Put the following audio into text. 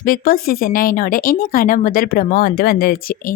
Bigg Boss season 9ஓட இன்னைக்கான முதல் promo வந்துருச்சு.